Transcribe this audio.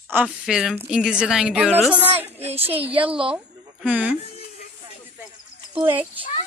Aferin. İngilizceden gidiyoruz. Ondan sonra şey yellow, black.